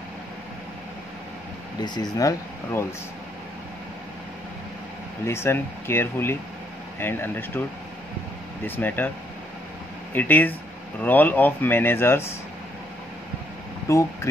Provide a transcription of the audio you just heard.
Decisional roles. Listen carefully and understood this matter. It is role of managers to